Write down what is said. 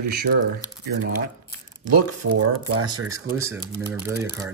Pretty sure you're not. Look for Blaster exclusive memorabilia card.